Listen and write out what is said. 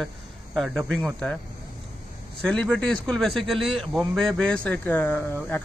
Dubbing होता है। Celebrity school basically Bombay base एक।